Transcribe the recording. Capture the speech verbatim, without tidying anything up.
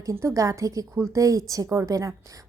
কিন্তু গা থেকে খুলতেই ইচ্ছে করবে না।